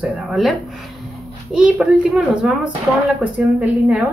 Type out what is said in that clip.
¿Vale? Y por último nos vamos con la cuestión del dinero.